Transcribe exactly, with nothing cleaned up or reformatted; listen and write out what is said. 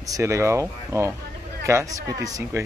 Ser legal, ó. K cinquenta e cinco R.